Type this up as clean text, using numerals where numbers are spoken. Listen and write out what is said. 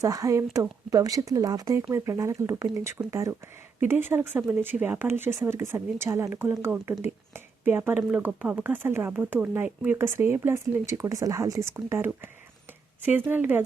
సహాయంతో భవిష్యత్తులో లాభదాయకమైన ప్రణాళికలు రూపొందించుకుంటారు. విదేశాలకు సంబంధించి వ్యాపారాలు చేసేవారికి సమయం చాలా అనుకూలంగా ఉంటుంది. వ్యాపారంలో గొప్ప అవకాశాలు రాబోతూ ఉన్నాయి. మీ యొక్క శ్రేయోభిలాషుల నుంచి కూడా సలహాలు తీసుకుంటారు. సీజనల్ వ్యాధులు.